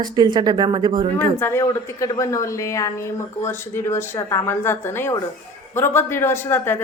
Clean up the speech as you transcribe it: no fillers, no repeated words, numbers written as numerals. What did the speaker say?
स्टीलच्या डब्यामध्ये भरून ठेवते. एवढं तिखट बनवले आणि मग वर्ष दीड वर्ष आता आम्हाला जातं ना, एवढं बरोबर 1.5 वर्ष जातं.